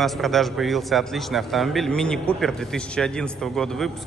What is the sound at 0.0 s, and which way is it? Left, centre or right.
A man's voice, centre.